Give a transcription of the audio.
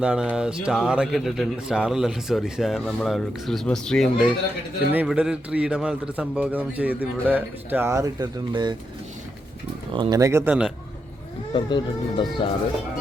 എന്താണ് സ്റ്റാറൊക്കെ ഇട്ടിട്ടുണ്ട്. സ്റ്റാറല്ലല്ലോ, സോറി, നമ്മുടെ ക്രിസ്മസ് ട്രീ ഉണ്ട്. പിന്നെ ഇവിടെ ഒരു ട്രീയുടെ പോലത്തെ ഒരു സംഭവമൊക്കെ നമ്മൾ ചെയ്ത് ഇവിടെ സ്റ്റാർ ഇട്ടിട്ടുണ്ട്. അങ്ങനെയൊക്കെ തന്നെ ഇപ്പുറത്ത് ഇട്ടിട്ടുണ്ട് സ്റ്റാർ.